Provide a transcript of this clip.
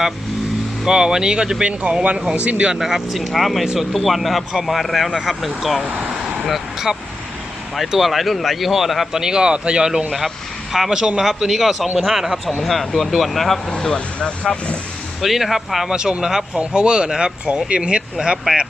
ครับ ก็วันนี้ก็จะเป็นของวันของสิ้นเดือนนะครับ สินค้าใหม่สดทุกวันนะครับ เข้ามาแล้วนะครับหนึ่งกอง นะครับ หลายตัวหลายรุ่นหลายยี่ห้อนะครับ ตอนนี้ก็ทยอยลงนะครับ พามาชมนะครับ ตัวนี้ก็ 25,000นะครับ25,000ด่วนๆนะครับด่วนๆนะครับ ตัวนี้นะครับพามาชมนะครับของ power นะครับของ MH นะครับ